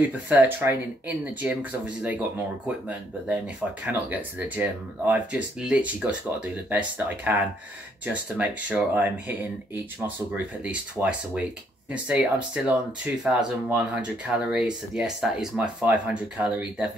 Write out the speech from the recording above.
Do prefer training in the gym because obviously they got more equipment, but then if I cannot get to the gym, I've just literally just got to do the best that I can just to make sure I'm hitting each muscle group at least twice a week. You can see I'm still on 2,100 calories, so yes, that is my 500 calorie deficit.